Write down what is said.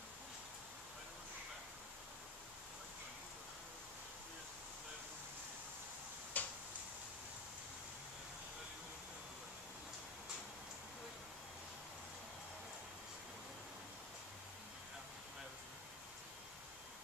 (no speech)